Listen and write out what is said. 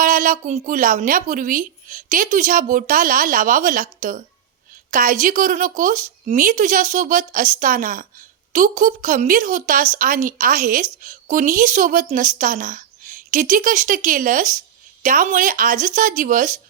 कपाळाला कुंकू लावण्यापूर्वी ते तुझ्या बोटाला लावावं लागतं. काळजी करू नकोस, मी तुझ्यासोबत असताना तू खूप खंबीर होतास आणि आहेस कुणीही सोबत नसताना. किती कष्ट केलंस, त्यामुळे आजचा दिवस.